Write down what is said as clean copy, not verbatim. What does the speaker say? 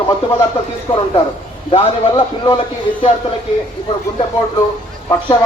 మత్తు పదార్థాలు తీసుకొని ఉంటారు. దానివల్ల పిల్లలకి, విద్యార్థులకి ఇప్పుడు గుండెపోట్లు, పక్ష.